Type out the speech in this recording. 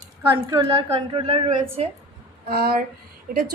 Controller রয়েছে। আর এটা।